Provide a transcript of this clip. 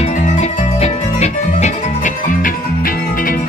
(no speech)